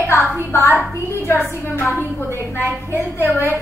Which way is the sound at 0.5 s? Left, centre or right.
Left.